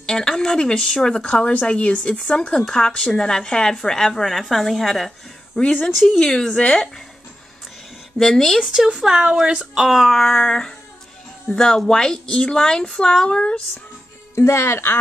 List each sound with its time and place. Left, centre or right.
0.0 s speech: centre
5.6 s speech: centre
8.2 s speech: centre
8.5 s a sound: centre
8.8 s speech: centre
9.8 s a sound: centre
11.5 s speech: centre
14.3 s speech: left